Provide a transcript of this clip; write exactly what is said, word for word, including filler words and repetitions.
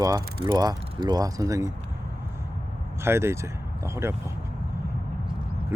와, 일로 와, 일로 와, 선생님. 가야 돼, 이제. 나 허리 아파.